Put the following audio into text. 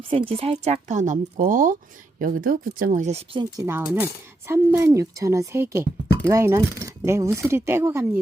10cm 살짝 더 넘고 여기도 9.5에서 10cm 나오는 36,000원 3개. 이 아이는 내 우슬이 떼고 갑니다.